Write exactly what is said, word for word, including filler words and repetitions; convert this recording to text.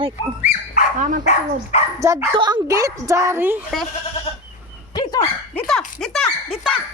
Aman ta sulod. Jadto ang gate, Jari. Dito, dito, dito, dito.